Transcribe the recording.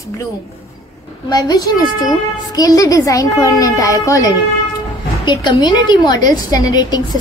Bloom. My vision is to scale the design for an entire colony, create community models generating